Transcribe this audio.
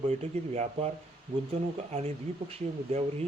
बैठकीत व्यापार, गुंतवणूक आणि द्विपक्षीय मुद्द्यांवरही.